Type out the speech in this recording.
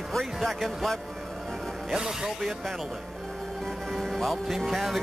3 seconds left in the Soviet penalty. Well, Team Canada.